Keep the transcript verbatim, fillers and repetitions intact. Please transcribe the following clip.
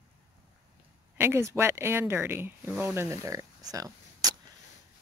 Hank is wet and dirty. He rolled in the dirt, so.